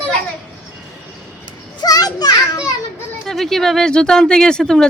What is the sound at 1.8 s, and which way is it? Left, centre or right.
Children playing, left.